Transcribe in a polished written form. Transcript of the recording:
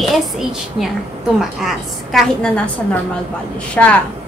TSH niya tumaas kahit na nasa normal value siya.